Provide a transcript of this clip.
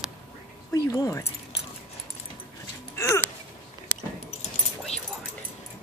What you want? What you want?